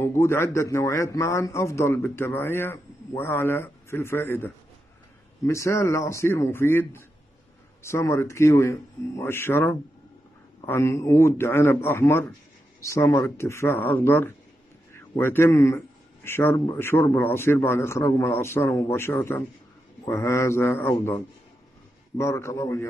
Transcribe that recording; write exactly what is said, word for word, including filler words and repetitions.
وجود عدة نوعيات معا أفضل بالتبعية وأعلى في الفائدة. مثال لعصير مفيد: ثمرة كيوي مقشرة، عنقود عنب أحمر، ثمرة تفاح أخضر. ويتم شرب، شرب العصير بعد إخراجه من العصارة مباشرة، وهذا أفضل. بارك الله.